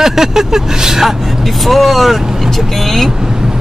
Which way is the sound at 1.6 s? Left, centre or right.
Centre.